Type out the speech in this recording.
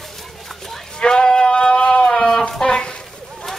やーほい。